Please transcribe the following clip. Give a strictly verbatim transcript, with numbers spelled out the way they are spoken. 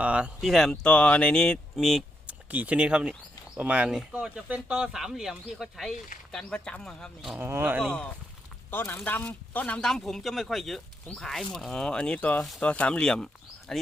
อ่าพี่แซมตอในนี้มีกี่ชนิดครับนี่ประมาณนี้ ก็จะเป็นตอสามเหลี่ยมที่เขาใช้กันประจำอะครับนี่ อ๋ออันนี้ แล้วก็ตอหนามดำตอหนามดำผมจะไม่ค่อยเยอะ ผมขายหมด อ๋อ อันนี้ตัวตัวสามเหลี่ยม